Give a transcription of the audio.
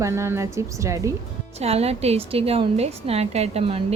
Banana chips ready. చాలా టేస్టీగా ఉండే స్నాక్ ఐటమ్ అండి.